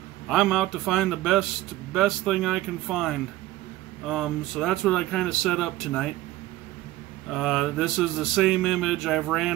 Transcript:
I'm out to find the best thing I can find. So that's what I kind of set up tonight. This is the same image I've ran.